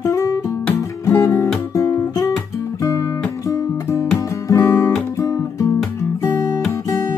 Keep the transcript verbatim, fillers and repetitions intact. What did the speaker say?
(no speech)